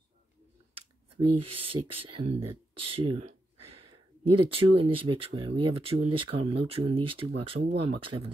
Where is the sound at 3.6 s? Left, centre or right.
Right.